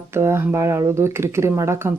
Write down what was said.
ಮತ್ತು ಭಾಳ ಅಳೋದು ಕಿರಿಕಿರಿ ಮಾಡಕ್ಕಂತ.